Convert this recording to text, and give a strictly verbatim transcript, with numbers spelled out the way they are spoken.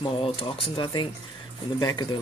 Small toxins, I think, from the back of their